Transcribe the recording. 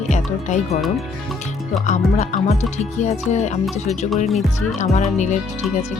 এতটাই গরম। তো আমার তো ঠিকই আছে, আমি তো সহ্য করে নিচ্ছি, আমার আর নীলের তো ঠিক আছে।